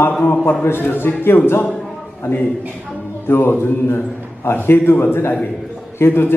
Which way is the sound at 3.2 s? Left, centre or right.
Left.